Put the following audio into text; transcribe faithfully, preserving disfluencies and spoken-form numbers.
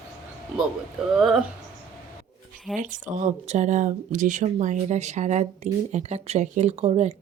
বাবা তো। Hats off যারা, যেসব মায়েরা সারা দিন একা ট্র্যাকেল করো।